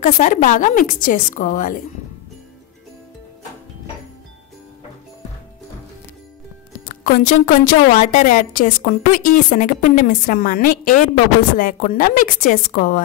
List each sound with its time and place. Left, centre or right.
0.0 s a woman's voice: left
6.9 s a woman's voice: left